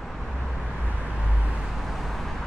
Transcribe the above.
(no speech)